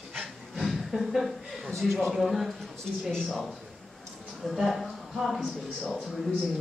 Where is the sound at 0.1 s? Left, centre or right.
Centre.